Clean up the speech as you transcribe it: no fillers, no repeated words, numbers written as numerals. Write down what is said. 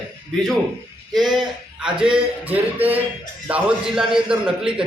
બીજું કે આજે જે રીતે દાહોદ જિલ્લાની અંદર નકલી